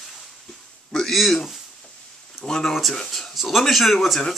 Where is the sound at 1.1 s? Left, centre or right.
Centre.